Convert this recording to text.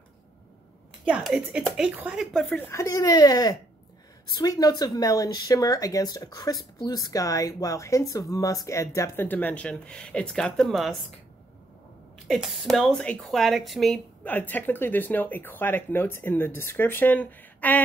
Yeah, it's aquatic, but for sweet notes of melon shimmer against a crisp blue sky while hints of musk add depth and dimension. It's got the musk. It smells aquatic to me. Technically, there's no aquatic notes in the description.